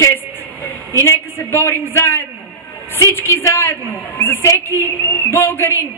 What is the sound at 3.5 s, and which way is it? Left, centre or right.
A woman's voice, left.